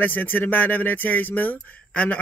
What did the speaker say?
Listen to the mind of an Terry's Moon. I'm the